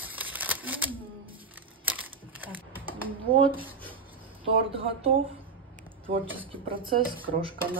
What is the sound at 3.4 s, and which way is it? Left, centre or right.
Speech, centre.